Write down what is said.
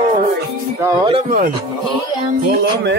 Da hora, mano. Rolou mesmo.